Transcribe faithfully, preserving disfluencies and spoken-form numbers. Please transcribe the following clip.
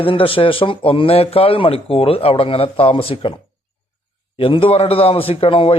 ഇതിന്റെ ശേഷം ഒന്നേകാൽ മണിക്കൂർ അവിടെ അങ്ങനെ താമസിക്കണം. എന്തു പറഞ്ഞിട്ട് താമസിക്കണം?